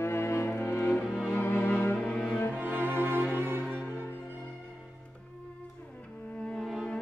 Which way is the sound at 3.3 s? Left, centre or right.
Right.